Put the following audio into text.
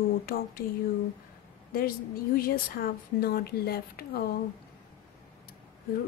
Talk to you. You just have not left a